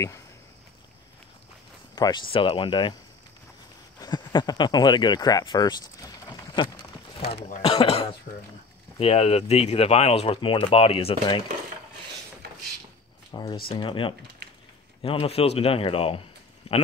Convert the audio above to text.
Probably should sell that one day. Let it go to crap first. Fiberglass lasts forever. Yeah, the vinyl's worth more than the body is, I think. Fire this thing up, yep. I don't know if Phil's been down here at all. I know.